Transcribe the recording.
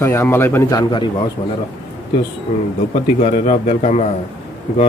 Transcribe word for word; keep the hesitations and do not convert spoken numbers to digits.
यहाँ मलाई पनि जानकारी भओस् भनेर त्यो धुपबत्ती गरेर बेलुकामा।